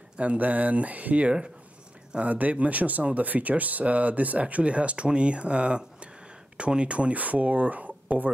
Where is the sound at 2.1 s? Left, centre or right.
Right.